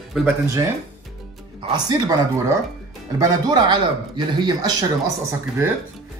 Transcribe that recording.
بالباذنجان، عصير البندوره، البندوره علب يلي هي مقشره مقصقصه كوبات.